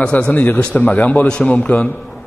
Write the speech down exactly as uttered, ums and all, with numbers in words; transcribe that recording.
Narsasini yig'ishtirmagan bo'lishi mumkin.